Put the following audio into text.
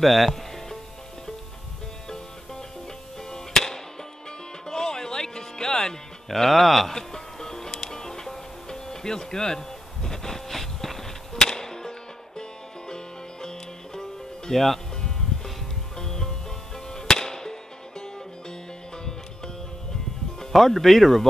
Back. Oh, I like this gun. Ah. Feels good. Yeah. Hard to beat a revolver.